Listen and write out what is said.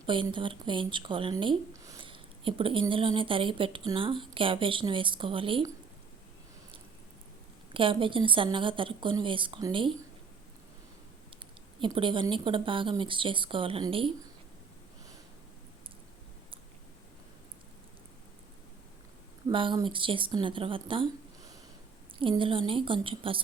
పోయేంత వరకు వేయించుకోవాలండి. ఇప్పుడు ఇందులోనే తరిగి పెట్టుకున్న క్యాబేజ్ని వేసుకోవాలి. క్యాబేజీని సన్నగా తరుక్కొని వేసుకోండి. ఇప్పుడు ఇవన్నీ కూడా బాగా మిక్స్ చేసుకోవాలండి. బాగా మిక్స్ చేసుకున్న తర్వాత ఇందులోనే కొంచెం పసుపు.